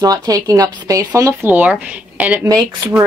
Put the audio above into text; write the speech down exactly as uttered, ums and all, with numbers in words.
Not taking up space on the floor, and it makes room.